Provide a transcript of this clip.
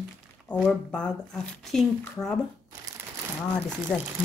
Our bag of king crab. Ah, this is a